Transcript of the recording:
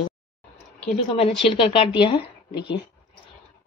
केले को मैंने छील कर काट दिया है, देखिए।